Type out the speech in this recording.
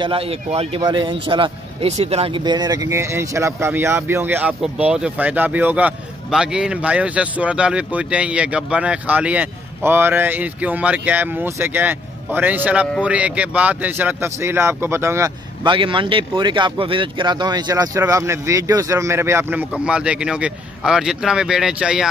ये क्वालिटी वाले इंशाल्लाह इसी तरह की भेड़ें रखेंगे, इंशाल्लाह आप कामयाब भी होंगे, आपको बहुत फ़ायदा भी होगा। बाकी इन भाइयों से सूरत हाल भी पूछते हैं, ये गब्बन है, खाली है और इसकी उम्र क्या है, मुंह से क्या है, और इंशाल्लाह पूरी एक एक बात इंशाल्लाह तफसील आपको बताऊंगा। बाकी मंडी पूरी का आपको विजिट कराता हूँ इंशाल्लाह। सिर्फ आपने वीडियो सिर्फ मेरे भी आपने मुकम्मल देखनी होगी। अगर जितना भी भेड़ें चाहिए।